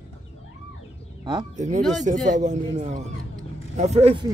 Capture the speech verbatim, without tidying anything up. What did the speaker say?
Huh? They no dey sell five hundred naira. Na fresh.